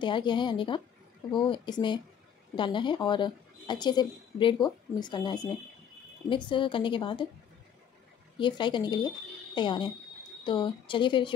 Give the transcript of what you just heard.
तैयार किया है अंडे का, वो इसमें डालना है और अच्छे से ब्रेड को मिक्स करना है। इसमें मिक्स करने के बाद ये फ्राई करने के लिए तैयार है। तो चलिए फिर।